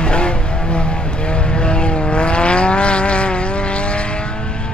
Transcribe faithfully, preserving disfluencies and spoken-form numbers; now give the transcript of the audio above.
(no speech)